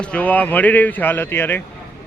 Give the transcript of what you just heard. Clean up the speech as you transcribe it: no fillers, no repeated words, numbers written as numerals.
જોવા મળી રહ્યું છે હાલ અત્યારે.